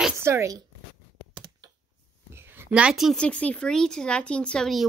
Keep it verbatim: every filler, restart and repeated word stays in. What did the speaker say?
History. nineteen sixty-three to nineteen seventy.